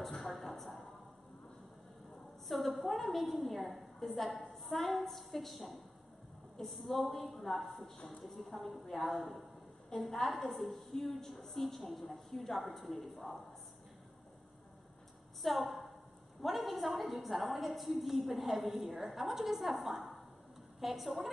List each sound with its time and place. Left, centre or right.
0.2 s a sound: centre
2.4 s a woman's voice: centre
15.4 s a woman's voice: centre